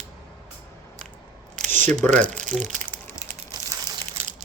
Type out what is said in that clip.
Щебрет. О.